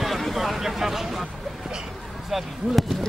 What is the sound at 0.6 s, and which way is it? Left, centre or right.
Vehicle, centre.